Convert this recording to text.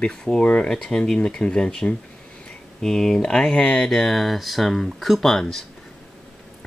Before attending the convention, and I had some coupons.